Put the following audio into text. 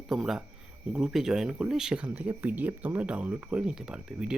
তোমরা গ্রুপে জয়েন করলে সেখান থেকে পিডিএফ তোমরা ডাউনলোড করে নিতে পারবে। ভিডিও।